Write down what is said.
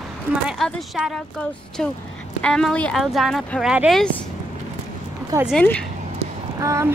My other shout out goes to Emily Aldana Paredes, my cousin.